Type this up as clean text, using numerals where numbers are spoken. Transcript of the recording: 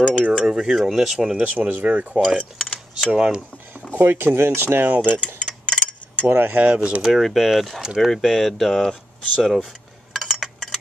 Earlier over here on this one, and this one is very quiet. So I'm quite convinced now that what I have is a very bad set of